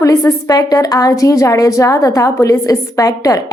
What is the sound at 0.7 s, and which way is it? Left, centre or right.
A woman's voice, left.